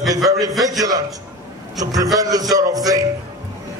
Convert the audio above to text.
Be very vigilant to prevent this sort of thing.